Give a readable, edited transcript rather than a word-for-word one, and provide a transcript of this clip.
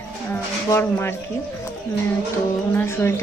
বড় মা আর কি। তো ওনার শরীরটা।